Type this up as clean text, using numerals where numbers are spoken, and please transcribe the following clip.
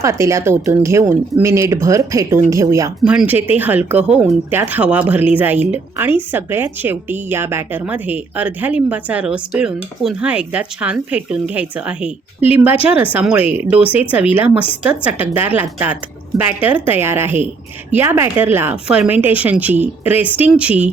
पातेल्यात ओतून घेऊन मिनिटभर फेटून घेऊया, म्हणजे ते हलकं होऊन त्यात हवा भरली जाईल. आणि सगळ्यात शेवटी या बॅटरमध्ये अर्ध्या लिंबाचा रस पिळून पुन्हा एकदा छान फेटून घ्यायचं आहे. लिंबाच्या रसामुळे डोसे चवीला मस्त चटकदार लागतात. बॅटर तयार आहे. या बॅटरला फर्मेंटेशनची, रेस्टिंगची.